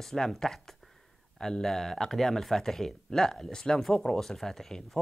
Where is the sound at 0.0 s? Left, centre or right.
Centre.